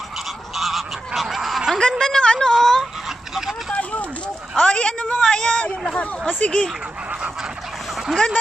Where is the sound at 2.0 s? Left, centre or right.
Centre.